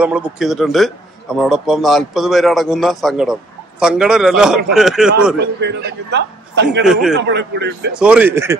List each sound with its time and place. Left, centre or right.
0.0 s a man's voice: centre
5.4 s a man's voice: right
6.9 s a man's voice: centre
7.2 s a man's voice: right
8.0 s a man's voice: centre